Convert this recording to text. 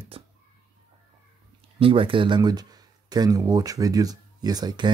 نيجي بعد كده language. Can you watch videos؟ Yes, I can.